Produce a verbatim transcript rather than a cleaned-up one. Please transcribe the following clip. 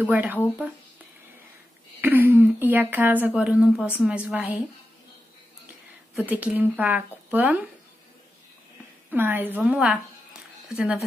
Do guarda-roupa. E a casa agora eu não posso mais varrer. Vou ter que limpar com o pano. Mas vamos lá. Tô tentando fazer.